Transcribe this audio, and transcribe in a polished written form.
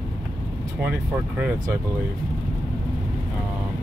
24 credits, I believe.